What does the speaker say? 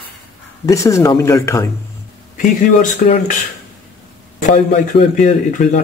This is nominal time. Peak reverse current 5 microampere, it will not